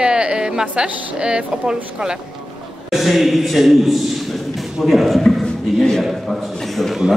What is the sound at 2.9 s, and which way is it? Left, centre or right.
A man's voice, centre.